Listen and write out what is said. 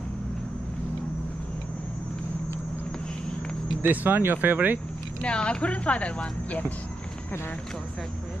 This one your favorite? No, I couldn't find that one yet. Can I go search for it?